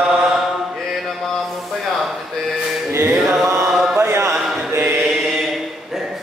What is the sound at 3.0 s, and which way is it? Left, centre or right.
Chant, centre.